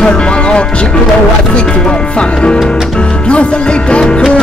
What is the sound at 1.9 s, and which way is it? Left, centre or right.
Music, left.